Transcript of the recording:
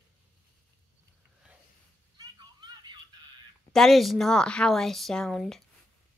That is not how I sound.